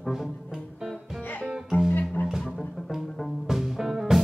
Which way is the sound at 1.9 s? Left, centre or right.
Left.